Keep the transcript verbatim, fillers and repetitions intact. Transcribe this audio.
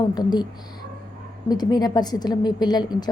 ఉంటుంది. మితిమీరిన పరిస్థితుల్లో మీ పిల్లలు ఇంట్లో.